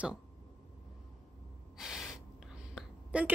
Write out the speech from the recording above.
但。